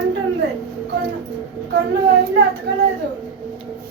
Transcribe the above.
ఉంది. కొన్ని వైర్లు అతకలేదు.